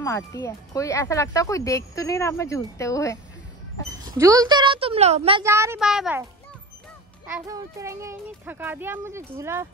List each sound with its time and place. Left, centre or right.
0.0 s speech: centre
4.0 s speech: centre
5.4 s a child's voice: centre
7.2 s a child's voice: centre